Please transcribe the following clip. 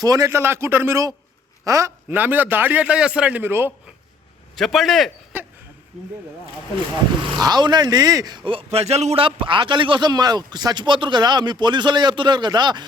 Phone ఎట్లా లాక్కుంటారు మీరు? నా మీద దాడి ఎట్లా చేస్తారండి మీరు? చెప్పండి. అవునండి, ప్రజలు కూడా ఆకలి కోసం చచ్చిపోతున్నారు కదా, మీ పోలీసు వాళ్ళే చెప్తున్నారు కదా.